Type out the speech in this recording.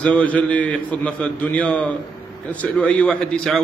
وجل يحفظنا في الدنيا. كنسالوا اي واحد يتعاون.